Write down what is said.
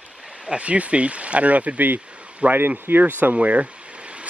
A few feet. I don't know if it'd be right in here somewhere.